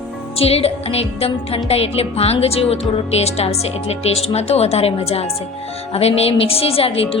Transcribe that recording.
Chilled અને એકદમ ઠંડા, એટલે ભાંગ જેવો થોડો ટેસ્ટ આવશે, એટલે ટેસ્ટમાં તો વધારે મજા આવશે. હવે મેં મિક્સી જાર લીધું.